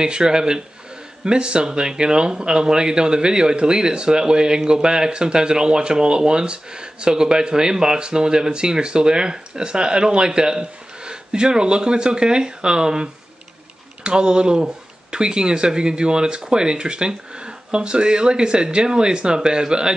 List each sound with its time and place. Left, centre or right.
0.0 s speech: right